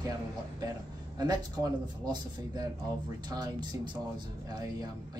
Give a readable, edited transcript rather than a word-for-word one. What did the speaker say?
Out a lot better. And that's kind of the philosophy that I've retained since I was a